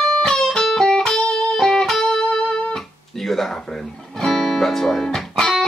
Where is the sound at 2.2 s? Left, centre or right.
Centre.